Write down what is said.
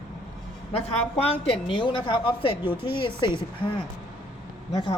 นะครับ กว้าง 7 นิ้วนะครับ offset อยู่ที่ 45 นะครับ